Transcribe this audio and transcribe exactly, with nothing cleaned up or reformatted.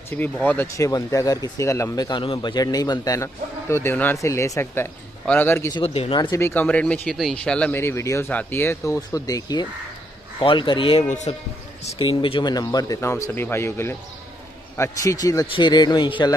अच्छे भी बहुत अच्छे बनते हैं। अगर किसी का लंबे कानों में बजट नहीं बनता है ना तो देवनार से ले सकता है। और अगर किसी को देवनार से भी कम रेट में चाहिए तो इंशाल्लाह मेरी वीडियोस आती है, तो उसको देखिए, कॉल करिए। वो सब स्क्रीन पे जो मैं नंबर देता हूँ आप सभी भाइयों के लिए, अच्छी चीज़ अच्छे रेट में इंशाल्लाह।